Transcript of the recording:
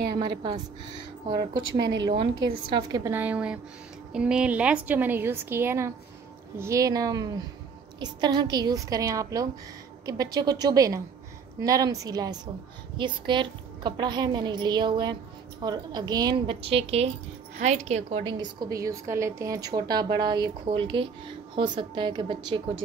हमारे पास, और कुछ मैंने लॉन के स्टफ़ के बनाए हुए हैं। इनमें लेस जो मैंने यूज़ की है ना, ये ना इस तरह की यूज़ करें आप लोग कि बच्चे को चुभे ना, नरम सी लेस हो। ये स्क्वायर कपड़ा है मैंने लिया हुआ है और अगेन बच्चे के हाइट के अकॉर्डिंग इसको भी यूज़ कर लेते हैं। छोटा बड़ा ये खोल के हो सकता है कि बच्चे को।